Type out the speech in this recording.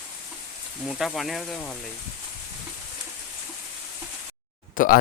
মোটা পানি হবে তো ভালোই। তো।